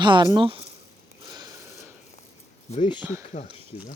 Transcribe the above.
Гарно. Вище краще, да?